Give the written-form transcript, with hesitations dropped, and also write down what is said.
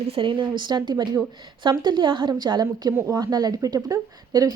సరైన విశ్రాంతి మరియు సమతుల్య ఆహారం చాలా ముఖ్యము. వాహనాలు నడిపేటప్పుడు.